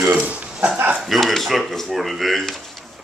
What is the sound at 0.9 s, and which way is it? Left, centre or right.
Speech, centre.